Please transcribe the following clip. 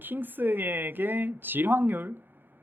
킹스에게 질 확률.